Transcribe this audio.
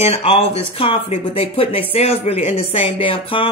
In all this conflict, but they putting themselves really in the same damn conflict.